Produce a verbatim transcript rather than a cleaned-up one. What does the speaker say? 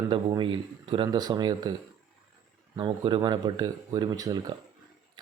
ഭൂമിയിൽ ദുരന്ത സമയത്ത് നമുക്കൊരുമനപ്പെട്ട് ഒരുമിച്ച് നിൽക്കാം.